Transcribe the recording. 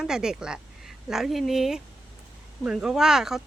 ตั้งแต่เด็กแหละ แล้วทีนี้ เหมือนกับว่าเขา